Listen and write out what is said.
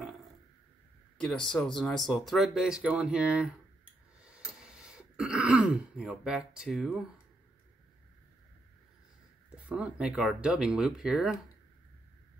Get ourselves a nice little thread base going here. We go back to the front, make our dubbing loop here.